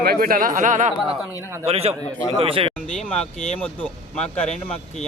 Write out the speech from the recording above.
ఉంది, మాకు ఏమొద్దు, మాకు కరెంట్ మాకు.